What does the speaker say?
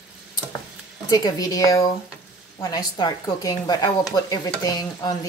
take a video when I start cooking, but I will put everything on